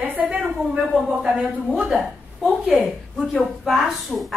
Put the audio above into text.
Perceberam como o meu comportamento muda? Por quê? Porque eu passo